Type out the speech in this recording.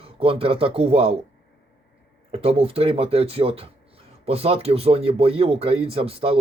Контратакував. Тому втримати оці от посадки в зоні боїв українцям стало.